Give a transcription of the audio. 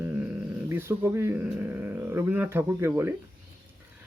বিশ্বকবি রবীন্দ্রনাথ ঠাকুরকে বলে।